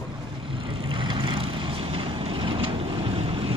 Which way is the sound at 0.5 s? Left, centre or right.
Right.